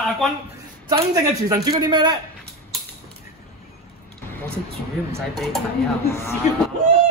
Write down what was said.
阿君，真正嘅廚神煮緊啲咩咧？我識煮，唔使俾你睇啊嘛。